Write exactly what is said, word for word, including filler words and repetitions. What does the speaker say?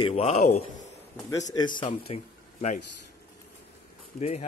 Wow, this is something nice. They have.